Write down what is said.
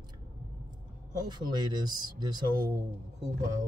Hopefully this whole hoopla.